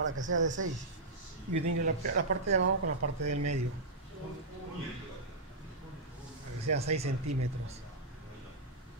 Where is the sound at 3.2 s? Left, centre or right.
Right.